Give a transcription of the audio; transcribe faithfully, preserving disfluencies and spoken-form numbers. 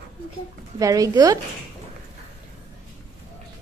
Very good.